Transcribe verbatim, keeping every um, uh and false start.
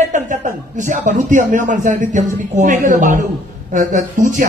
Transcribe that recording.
转才转。毋是啊，别你点的啊，嘛会使你点啥物歌？每个都马路。呃呃，独角。